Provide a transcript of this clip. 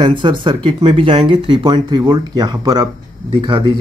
Sensor circuit में भी जाएंगे, 3.3 वोल्ट यहाँ पर आप दिखा दीजिए।